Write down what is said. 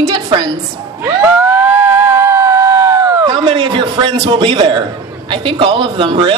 Dead friends. How many of your friends will be there? I think all of them. Really?